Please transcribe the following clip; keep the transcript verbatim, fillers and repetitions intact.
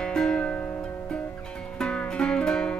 (no speech)